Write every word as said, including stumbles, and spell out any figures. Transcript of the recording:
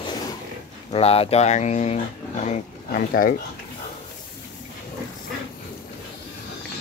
Là cho ăn năm, năm cử.